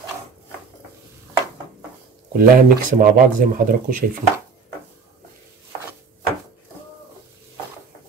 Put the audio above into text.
كلها mix مع بعض زي ما حضراتكم شايفين.